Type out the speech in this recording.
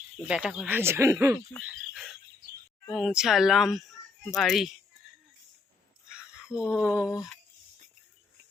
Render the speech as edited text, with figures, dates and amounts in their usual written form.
ব্যাটা করার জন্য। পৌঁছালাম বাড়ি। ও।